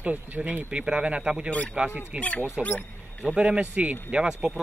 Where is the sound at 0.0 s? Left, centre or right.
Right.